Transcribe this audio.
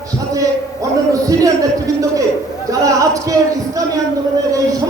সাথে অন্যান্য সিনিয়র নেতৃবৃন্দকে, যারা আজকের ইসলামী আন্দোলনের এই।